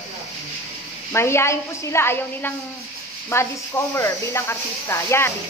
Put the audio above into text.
Mahiyain po sila, ayaw nilang ma-discover bilang artista. Yan.